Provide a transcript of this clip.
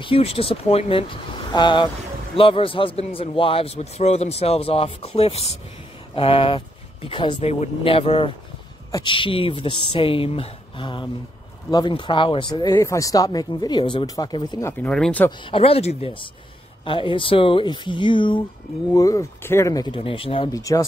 Huge disappointment. Lovers, husbands, and wives would throw themselves off cliffs because they would never achieve the same loving prowess. If I stopped making videos, it would fuck everything up, you know what I mean? So I'd rather do this. So if you care to make a donation, that would be just